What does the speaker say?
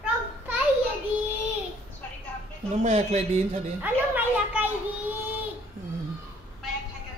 Rok phaiya di. Ano maya khlai di, sadi. Ano maya khai di.